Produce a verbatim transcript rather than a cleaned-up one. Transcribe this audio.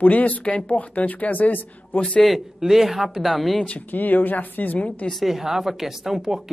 Por isso que é importante, porque às vezes você lê rapidamente aqui, eu já fiz muito isso, errava a questão, por quê?